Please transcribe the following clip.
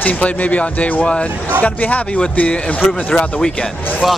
Team played maybe on day one. Got to be happy with the improvement throughout the weekend. Well,